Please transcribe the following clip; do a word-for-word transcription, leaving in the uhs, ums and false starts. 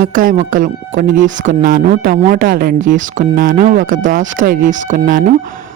మునక్కాయ ముక్కలు కొన్ని తీసుకున్నాను, టమోటాలు రెండు తీసుకున్నాను, ఒక దోసకాయ తీసుకున్నాను.